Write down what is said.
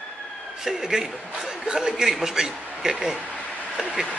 شيء قريب، خليك قريب مش بعيد. هيك خليك هيك.